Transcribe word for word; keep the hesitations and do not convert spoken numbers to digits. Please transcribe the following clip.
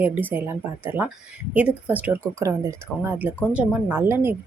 எப்படி செய்யலாம்னு பார்த்துடலாம். இதுக்கு ஃபஸ்ட் ஒரு குக்கரை வந்து எடுத்துக்கோங்க. அதில் கொஞ்சமாக நல்லெண்ணெய்.